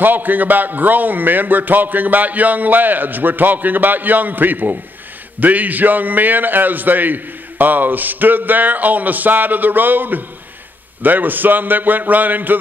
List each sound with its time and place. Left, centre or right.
0.0 s a man's voice: right